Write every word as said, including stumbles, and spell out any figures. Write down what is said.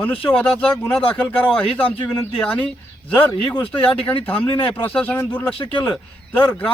मनुष्यवधाचा गुन्हा दाखल करावा हीच आमची विनंती आहे. आणि जर ही गोष्ट या ठिकाणी थांबली नाही, प्रशासनाने दुर्लक्ष केलं तर ग्राम.